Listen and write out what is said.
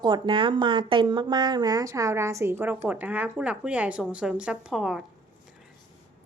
กฎนะมาเต็มมากๆนะ ชาวราศีกรกฎนะคะ ผู้หลักผู้ใหญ่ส่งเสริม support.